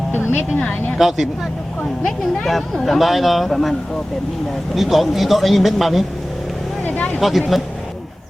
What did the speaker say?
ถึงเม็ดนึงหายเนี่ย 90 เม็ดหนึ่งได้มั้งหนู ได้นะ ประมาณก็แบบนี้ได้ นี่ต่อไอ้นี่เม็ดมานี่ น่าจะได้ 90นะ